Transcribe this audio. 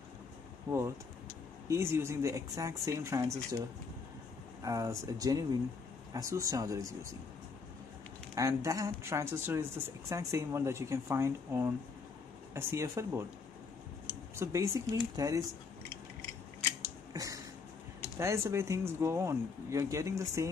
worth is using the exact same transistor as a genuine ASUS charger is using. And that transistor is the exact same one that you can find on a CFL board. So basically that is the way things go on. You're getting the same